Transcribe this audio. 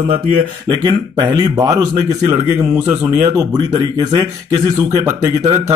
आती है, लेकिन पहली बार उसने किसी लड़के के मुंह से सुनी है तो बुरी तरीके से किसी सूखे पत्ते की तरह।